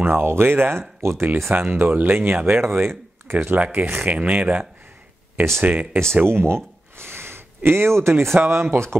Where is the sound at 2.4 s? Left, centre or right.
Right.